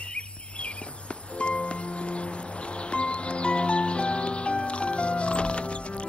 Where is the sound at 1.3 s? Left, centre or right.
Left.